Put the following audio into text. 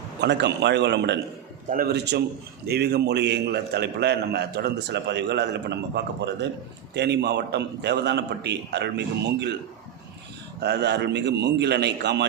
வணக்கம், வாழ்க வளமுடன். தலைவிருட்சம் தெய்வீக மூலிகைங்கிற தலைப்பில் நம்ம தொடர்ந்து சில பதிவுகள். அதில் இப்போ நம்ம பார்க்க போகிறது தேனி மாவட்டம் தேவதானப்பட்டி அருள்மிகு மூங்கில், அதாவது அருள்மிகு மூங்கிலணை.